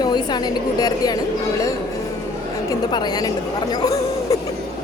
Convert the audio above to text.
ജോയ്സാണ് എന്റെ കൂട്ടുകാരത്തിയാണ്. അവൾക്ക് എന്തോ പറയാനുണ്ടെന്ന് പറഞ്ഞോ.